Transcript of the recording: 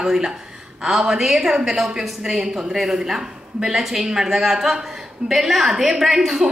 ಆಗೋದಿಲ್ಲ. ಆ ಒಂದೇ ಥರದ ಬೆಲ್ಲ ಉಪಯೋಗಿಸಿದ್ರೆ ಏನು ತೊಂದರೆ ಇರೋದಿಲ್ಲ. ಬೆಲ್ಲ ಚೇಂಜ್ ಮಾಡಿದಾಗ ಅಥವಾ ಬೆಲ್ಲ ಅದೇ ಬ್ರ್ಯಾಂಡ್.